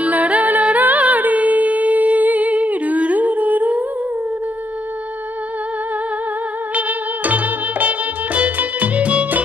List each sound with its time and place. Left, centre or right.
0.0 s music: right
6.7 s music: right